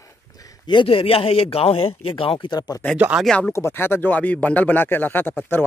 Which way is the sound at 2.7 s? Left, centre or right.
Left.